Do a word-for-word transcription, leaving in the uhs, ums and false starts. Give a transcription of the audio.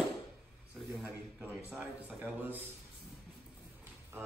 So we're gonna have you go on your side, just like I was.